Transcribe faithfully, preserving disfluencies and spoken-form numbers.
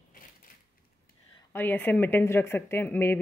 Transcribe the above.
और ये ऐसे मिटन्स रख सकते हैं। मेरे।